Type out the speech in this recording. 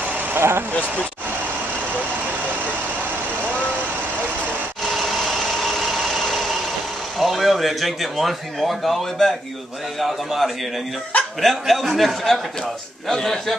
All the way over there, Jake didn't want it. He walked all the way back. He goes, well, I'm out of here then, you know. But that was an extra effort to us. That was an extra effort.